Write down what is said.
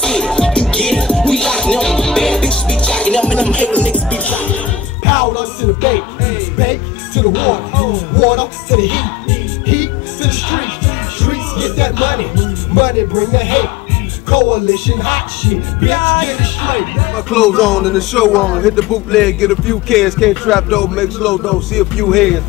You get it? We lock them. Bad bitches be jocking them and them hating niggas be jocking them. Powder to the bake, bake to the water, water to the heat, heat to the street, streets get that money, money bring the hate. Coalition hot shit, bitch get it straight. My clothes on and the show on, hit the bootleg, get a few cash, can't trap though, make slow though, see a few heads.